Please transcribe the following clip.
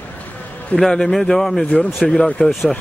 İlerlemeye devam ediyorum sevgili arkadaşlar.